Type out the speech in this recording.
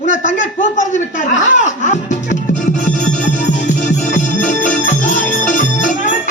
உன்னை தங்கை பூ பறந்து விட்டார்கள்.